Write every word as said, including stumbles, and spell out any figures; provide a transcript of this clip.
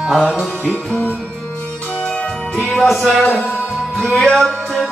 あの人今さら悔やって。